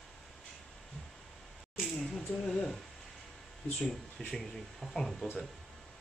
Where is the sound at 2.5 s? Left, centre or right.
Centre.